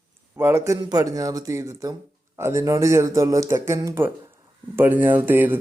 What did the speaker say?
വടക്കൻ പടിഞ്ഞാറ് തീരത്തും അതിനോട് ചേർത്തുള്ള തെക്കൻ പടിഞ്ഞാറ് തീരത്തും.